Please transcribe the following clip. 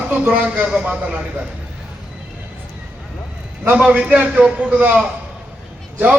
ಮತ್ತು ದುರಹಂಕಾರದ ಮಾತನಾಡಿದ್ದಾರೆ. ನಮ್ಮ ವಿದ್ಯಾರ್ಥಿ ಒಕ್ಕೂಟದ.